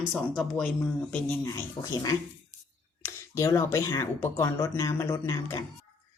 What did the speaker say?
ำสองกระบวยมือเป็นยังไง โอเคไหม เดี๋ยวเราไปหาอุปกรณ์รดน้ำมารดน้ำกัน